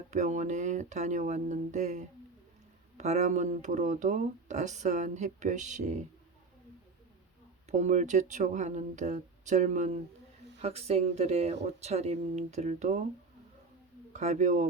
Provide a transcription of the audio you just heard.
병원에 다녀왔는데 바람은 불어도 따스한 햇볕이 봄을 재촉하는 듯 젊은 학생들의 옷차림들도 가벼워.